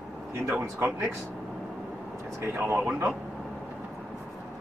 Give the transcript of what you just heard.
Hinter uns kommt nichts. Jetzt gehe ich auch mal runter.